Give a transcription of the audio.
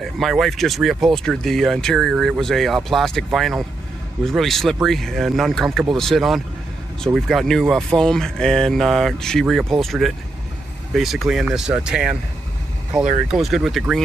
My wife just reupholstered the interior. It was a plastic vinyl. It was really slippery and uncomfortable to sit on. So we've got new foam, and she reupholstered it basically in this tan color. It goes good with the green.